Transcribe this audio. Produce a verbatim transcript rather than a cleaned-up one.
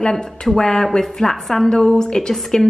Length to wear with flat sandals. It just skims